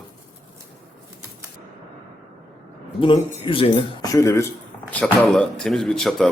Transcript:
Bunun yüzeyini şöyle bir çatalla, temiz bir çatalla.